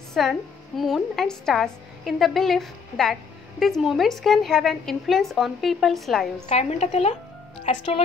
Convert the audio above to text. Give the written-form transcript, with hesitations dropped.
Sun, moon and stars in the belief that these movements can have an influence on people's lives. काय म्हणतात त्याला?